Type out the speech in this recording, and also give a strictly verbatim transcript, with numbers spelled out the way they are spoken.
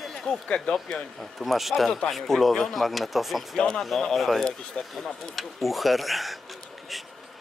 Skówkę dopiąć. A tu masz ten Bardzo tanio, szpulowy rzeźbiona- magnetofon. Rzeźbiona to No, ale to Fajnie. jakiś taki. Ona pół Uher. Jakiś.